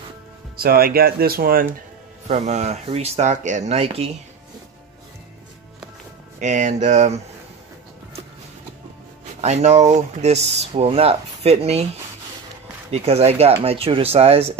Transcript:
So I got this one from a restock at Nike, and I know this will not fit me because I got my true to size.